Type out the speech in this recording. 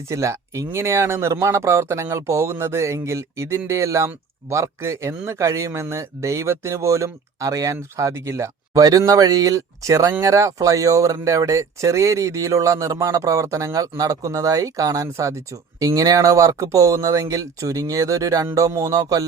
ഇങ്ങനെയാണ് നിർമ്മാണ പ്രവർത്തനങ്ങൾ പോകുന്നത് എങ്കിൽ ഇതിന്റെയെല്ലാം വർക്ക് എന്ന് കഴിയുമെന്ന് ദൈവത്തിനു പോലും അറിയാൻ സാധിക്കില്ല. വരുന്ന വഴിയിൽ ചിറങ്ങര ഫ്ലൈ ഓവറിന്റെ അവിടെ ചെറിയ രീതിയിലുള്ള നിർമ്മാണ പ്രവർത്തനങ്ങൾ നടക്കുന്നതായി കാണാൻ സാധിച്ചു. ഇങ്ങനെയാണ് വർക്ക് പോകുന്നതെങ്കിൽ ചുരുങ്ങിയതൊരു 2-3 കൊല്ലം.